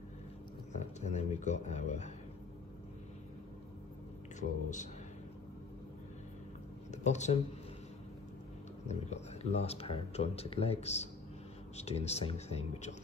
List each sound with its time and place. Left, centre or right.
1.0 s speech: left
4.4 s speech: left
6.9 s speech: left
8.8 s speech: left